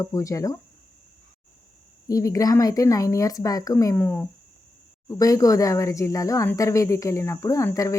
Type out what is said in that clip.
పూజలో. ఈ విగ్రహం అయితే 9 ఇయర్స్ బ్యాక్ మేము ఉభయ గోదావరి జిల్లాలో అంతర్వేదికి వెళ్ళినప్పుడు.